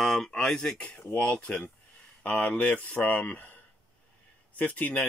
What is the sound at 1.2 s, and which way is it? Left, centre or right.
Speech, left.